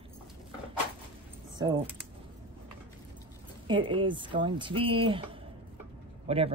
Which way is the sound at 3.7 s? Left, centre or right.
Centre.